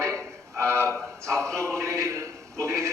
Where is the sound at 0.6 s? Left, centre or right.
Right.